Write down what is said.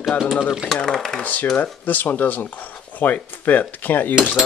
Got another piano piece here. This one doesn't quite fit. Can't use that.